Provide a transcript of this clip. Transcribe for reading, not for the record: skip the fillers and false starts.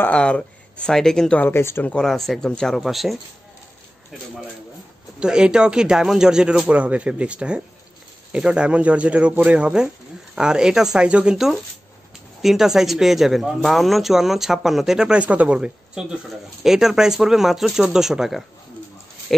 আর সাইডে কিন্তু হালকা স্টোন করা আছে একদম চারপাশে। তো এটাও কি ডায়মন্ড জর্জেটের উপরে হবে ফেব্রিক্সটা? হ্যাঁ, এটাও ডায়মন্ড জর্জেটের উপরে হবে। আর এটা সাইজও কিন্তু তিনটা সাইজ পেয়ে যাবেন, 52, 54, 56। তো এটার প্রাইস কত পড়বে? 1400 টাকা। এটার প্রাইস পড়বে মাত্র 1400 টাকা।